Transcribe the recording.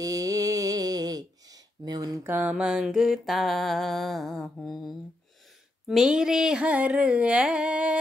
मैं उनका मंगता हूँ। मेरे हर।